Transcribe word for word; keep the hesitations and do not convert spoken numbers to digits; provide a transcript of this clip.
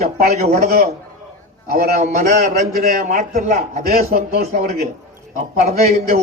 ಚಪ್ಪಾಳಿಗೆ ಹೊಡೆದು ಅವರ ಮನರಂಜನೆ ಮಾಡ್ತಿರಲ್ಲ, ಅದೇ ಸಂತೋಷ ಅವರಿಗೆ. ಆ ಪರದೆ ಹಿಂದೆ.